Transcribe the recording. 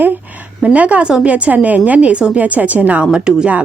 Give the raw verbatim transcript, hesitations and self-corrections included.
မနက်ကဆုံးဖြတ်ချက်နဲ့ညနေဆုံးဖြတ်ချက်ချင်းတောင်မတူကြ။